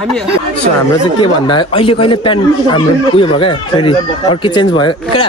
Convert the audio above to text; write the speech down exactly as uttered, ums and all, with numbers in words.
सो हाम्रो चाहिँ के भन्दा अहिले कहिले प्लान हाम्रो उयो भयो क्या, फेरि अर्कै चेन्ज भयो। केटा।